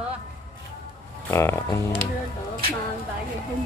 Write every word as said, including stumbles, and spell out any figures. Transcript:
À, ừ. Được mà tại vì.